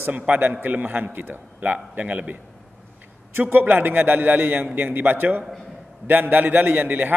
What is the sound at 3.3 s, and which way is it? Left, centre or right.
A man's voice, right.